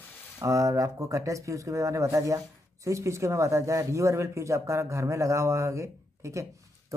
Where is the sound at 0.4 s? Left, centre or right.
Right.